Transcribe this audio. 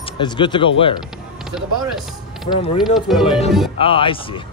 It's good to go where? To the bonus. From Reno to LA. Oh, I see.